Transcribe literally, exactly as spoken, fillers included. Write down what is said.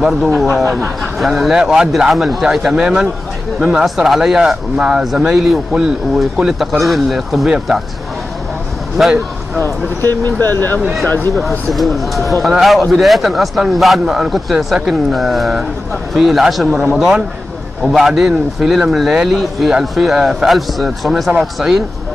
برضو آه، يعني لا أؤدي العمل بتاعي تماما، مما أثر عليا مع زمايلي وكل وكل التقارير الطبية بتاعتي. طيب. آه بتتكلم مين بقى اللي قاموا بتعذيبك في السجون في الفترة؟ أنا أو- بداية أصلا بعد ما أنا كنت ساكن آه، في العاشر من رمضان، وبعدين في ليلة من الليالي في الفي آه، في ألف وتسعمائة وسبعة وتسعين.